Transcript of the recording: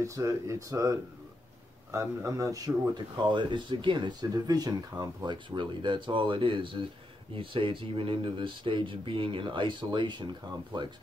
I'm not sure what to call it. It's, again, it's a division complex, really. That's all it is. You say it's even into the stage of being an isolation complex.